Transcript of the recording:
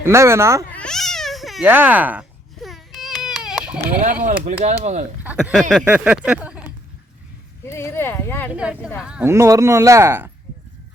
என்ன வேணும்? ஏன்? பொங்கலா பொங்கல், புளிக்காத பொங்கல். இரு இரு, ஏன் எடுக்க? இன்னும் வரணும்ல.